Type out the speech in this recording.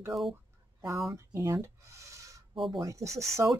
Go down and, oh boy, this is so